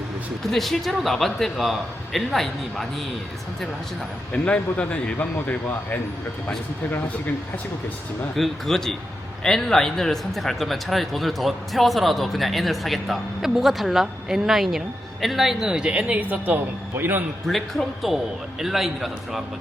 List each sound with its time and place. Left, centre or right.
0.5 s speech: centre
4.3 s speech: centre
8.4 s a man's voice: centre; by 17.2 s right
17.4 s speech: centre